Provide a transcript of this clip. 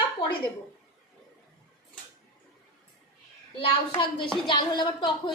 পরে দেবো। লাউ শাক বেশি জাল হলে আবার টক হয়ে।